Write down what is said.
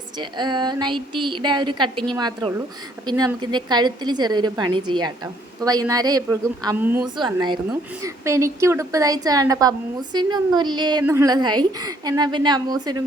Just നൈറ്റിയുടെ ഒരു cutting മാത്രമേ ഉള്ളൂ. പിന്നെ നമുക്കിതിന്റെ കഴുത്തിൽ ചെറിയൊരു പണി ചെയ്യാം കേട്ടോ. അപ്പോൾ വൈകുന്നേരം എപ്പോഴേക്കും അമ്മൂസ് വന്നായിരുന്നു. അപ്പോൾ എനിക്ക് ഉടുപ്പ് തയ്ച്ച കണ്ടപ്പോൾ അമ്മൂസിനൊന്നുമില്ലേ എന്നുള്ളതായി. എന്നാൽ പിന്നെ അമ്മൂസിനും.